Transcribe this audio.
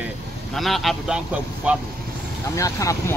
Nana Addo Dankwa Akufo-Addo, Nyame aka n'akoma.